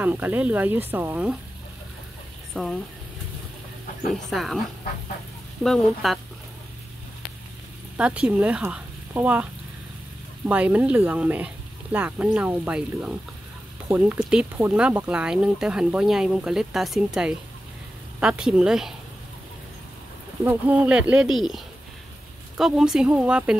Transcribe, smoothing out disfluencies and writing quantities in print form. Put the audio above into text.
ำก็เลยเหลืออยู่สอง สอง นี่สาม เบิ่งบุ๋มตัด ตัดถิ่มเลยค่ะ เพราะว่าใบมันเหลืองแหม รากมันเน่าใบเหลือง ผลก็ติดผลมาบักหลายหนึ่ง แต่หันบ่ใหญ่ บุ๋มก็เลยตัดสินใจตัดถิ่มเลย บักหุ่งเรดเลดี้ ก็บุ๋มสิฮู้ว่าเป็น